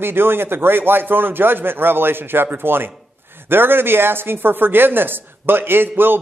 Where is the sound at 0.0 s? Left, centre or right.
Right.